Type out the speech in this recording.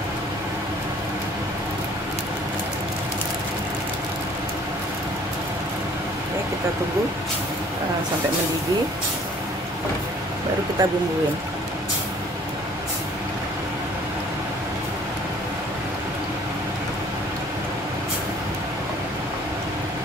Oke, kita tunggu sampai mendidih, baru kita bumbuin.